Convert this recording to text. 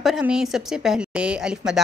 पर हमें सबसे पहले अलिफ मद्दा।